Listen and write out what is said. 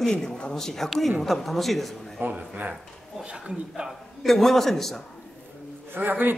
人でも楽しい、100人でも多分楽しいですよね。そうですね。 100人いたって思いませんでした？ 100人。